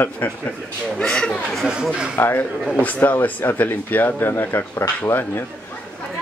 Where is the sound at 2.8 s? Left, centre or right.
Left.